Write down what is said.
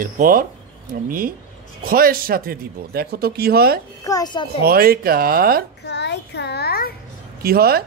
এরপর আমি ক্ষয়ের সাথে দিব, দেখো তো কি হয়। ক্ষয়কার কি হয়?